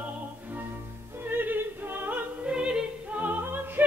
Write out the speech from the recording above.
Ed intanto.